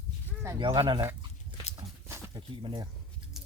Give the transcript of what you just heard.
เดียวกันนั่นแหละ กะขี้มันเนี่ย